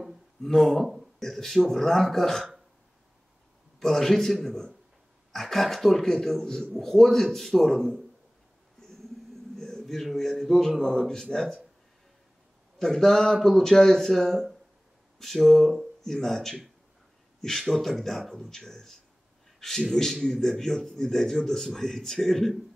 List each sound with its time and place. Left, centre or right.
0.4 s a man's voice: centre
3.8 s a man's voice: centre
9.3 s a sound: centre
10.8 s a man's voice: centre
12.7 s a man's voice: centre